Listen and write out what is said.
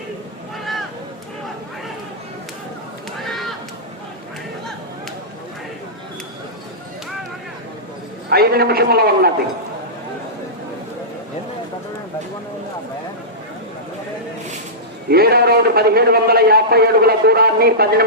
5 నిమిషముల ఉన్నది. ఏడవ రౌండ్ 1750 అడుగుల దూరాన్ని 10.